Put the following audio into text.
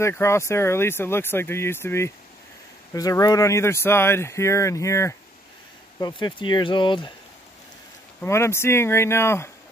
That cross there, or at least it looks like there used to be. There's a road on either side, here and here, about 50 years old. And what I'm seeing right now